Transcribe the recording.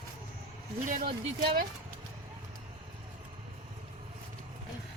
ঝুড়ে রোদ দিতে হবে।